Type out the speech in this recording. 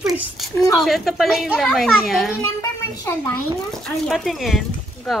First. No. So, ito pala yung laman niya. Remember man siya line? Oh, yeah. Patingin. Go.